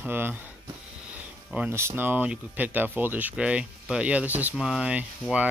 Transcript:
Or in the snow, you could pick that Folder's Gray. But yeah, this is my